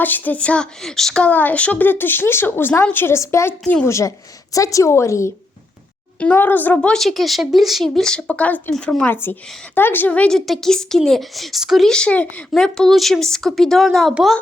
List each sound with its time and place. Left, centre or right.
0.0 s a woman's voice: left
0.8 s speech: centre
1.2 s speech: left
3.2 s a woman's voice: left
6.1 s a woman's voice: left
6.8 s speech: centre
8.3 s a woman's voice: left
10.2 s speech: centre
11.9 s a woman's voice: centre
12.5 s speech: centre